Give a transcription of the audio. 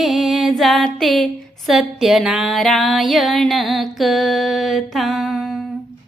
जाते सत्यनारायण कथा.